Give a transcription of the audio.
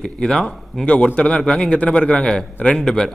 இதான் இங்க ஒருத்தர் தான் இருக்கிறாங்க, இங்க எத்தனை பேர் இருக்கிறாங்க? 2 பேர்.